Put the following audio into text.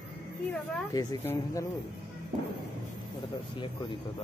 কি বাবা? Face recognition চালু করবি? ওটা তো সিলেক্ট করে দিতে হতো।